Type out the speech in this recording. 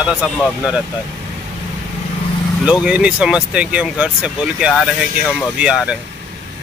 ज़्यादा संभावना रहता है। लोग ये नहीं समझते कि हम घर से बोल के आ रहे हैं कि हम अभी आ रहे हैं।